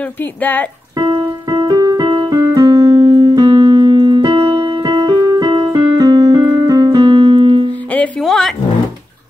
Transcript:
Repeat that. And if you want,